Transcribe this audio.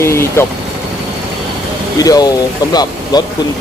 จบ วิดีโอสำหรับรถคุณ